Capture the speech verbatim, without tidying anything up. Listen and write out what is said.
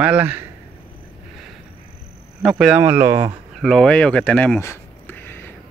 Guatemala. No cuidamos lo, lo bello que tenemos.